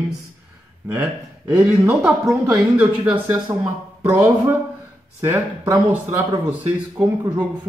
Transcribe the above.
Né? Ele não está pronto ainda, eu tive acesso a uma prova, certo? Para mostrar para vocês como que o jogo